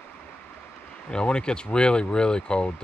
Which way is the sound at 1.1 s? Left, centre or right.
Left.